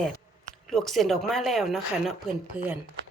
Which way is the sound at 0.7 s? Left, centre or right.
Centre.